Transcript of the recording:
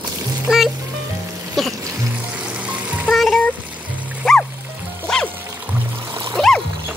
Come on. Come on, Dudu. Go. Yes. Dudu.